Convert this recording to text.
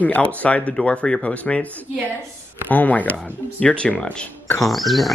Outside the door for your Postmates? Yes. Oh my god, you're too much. Caught in the